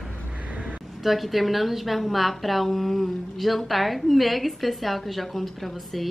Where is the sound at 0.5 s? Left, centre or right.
Right.